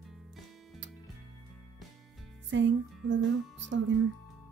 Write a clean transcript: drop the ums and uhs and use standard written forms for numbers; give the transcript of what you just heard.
Saying, logo, slogan.